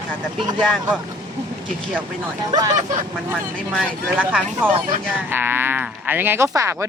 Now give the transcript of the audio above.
ค่ะแต่ปิ้งย่างก็ เขี่ยๆไปหน่อย มันไม่ไหม้เดือนละครั้งพอปิ้งย่าง ยังไงก็ฝากไว้